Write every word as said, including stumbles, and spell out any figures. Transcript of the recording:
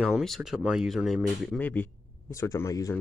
Now, let me search up my username, maybe, maybe. Let me search up my username.